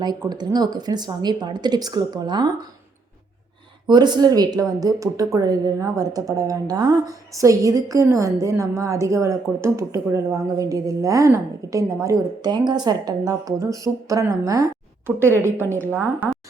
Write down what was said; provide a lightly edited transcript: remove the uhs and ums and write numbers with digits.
Like கொடுத்துருங்க. Okay friends, வாங்க இப்போ அடுத்த டிப்ஸ்குள்ளே போகலாம். ஒரு சிலர் வீட்டில் வந்து புட்டுக்குழல் இல்லைன்னா வருத்தப்பட வேண்டாம். ஸோ இதுக்குன்னு வந்து நம்ம அதிக விலை கொடுத்தும் புட்டுக்குழல் வாங்க வேண்டியதில்லை. நம்மக்கிட்ட இந்த மாதிரி ஒரு தேங்காய் சிரட்டை இருந்தால் போதும், சூப்பராக நம்ம புட்டு ரெடி பண்ணிடலாம்.